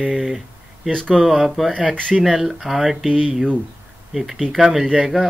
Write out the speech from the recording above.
इसको आप एक्सिनल RTU एक टीका मिल जाएगा।